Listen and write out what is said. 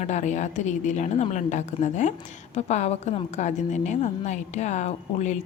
അറിയാത്ത രീതിയിലാണ് നമ്മൾ ഉണ്ടാക്കുന്നത്. അപ്പോൾ പാവക്ക നമുക്ക് ആദ്യം തന്നെ നന്നായിട്ട് ആ ഉള്ളിൽ.